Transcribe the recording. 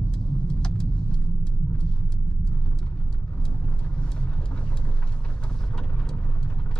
(no speech)